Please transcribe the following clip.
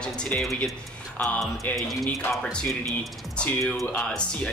And today we get a unique opportunity to see a